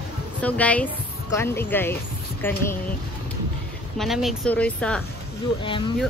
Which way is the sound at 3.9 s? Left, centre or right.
Centre.